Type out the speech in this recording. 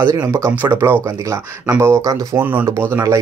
மாதிரி நம்ம கம்ஃபர்டபுளாக உட்காந்துக்கலாம். நம்ம உட்காந்து ஃபோன் நோண்டும் போது நல்லா.